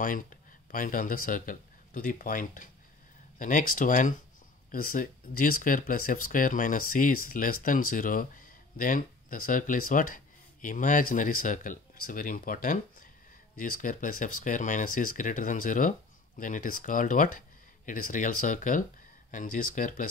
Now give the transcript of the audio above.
Point on the circle, to the point. The next one is g square plus f square minus c is less than 0, then the circle is what? Imaginary circle. It's very important. G square plus f square minus c is greater than 0, then it is called what? It is real circle. And g square plus